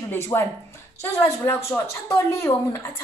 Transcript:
Lexiwani sweswi va swi vulaka swona swa toliwa munhu a.